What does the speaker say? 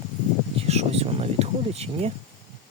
Чи щось воно відходить, чи ні.